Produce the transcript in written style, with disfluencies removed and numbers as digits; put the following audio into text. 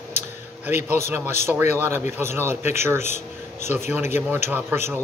I be posting on my story a lot. I be posting a lot of pictures. So if you want to get more into my personal